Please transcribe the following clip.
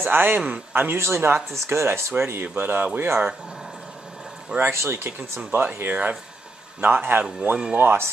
I'm usually not this good, I swear to you, but we're actually kicking some butt here. I've not had one loss.